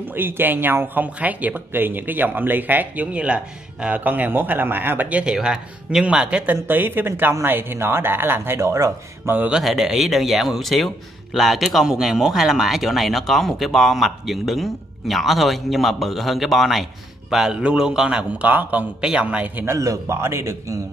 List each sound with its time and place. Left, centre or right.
0.1 s speech: right
1.7 s speech: right
3.1 s a man's voice: right
4.0 s speech: right
5.3 s speech: centre
6.5 s speech: right
9.6 s speech: centre
17.3 s a man's voice: centre
18.5 s speech: right
18.9 s speech: centre
19.2 s speech: right
19.6 s a man's voice: right